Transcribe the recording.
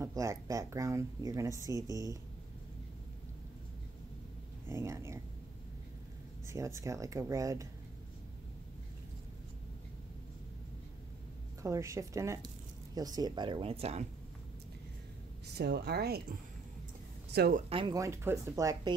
A black background, you're going to see the, hang on here. See how it's got like a red color shift in it? You'll see it better when it's on. So, all right. So I'm going to put the black base.